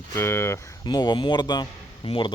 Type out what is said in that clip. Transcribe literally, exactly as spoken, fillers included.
Е, нова морда. Морда.